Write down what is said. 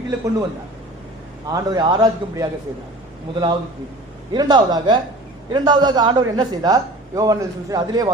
கொண்டு வந்தார். ஆண்டவரை ஆராதிக்கும்படியாக செய்தார். முதலாவது தீர்வு. இரண்டாவதாக ஆண்டவர் என்ன செய்தார்? யோவான் சுவிசேஷம் அதிலே.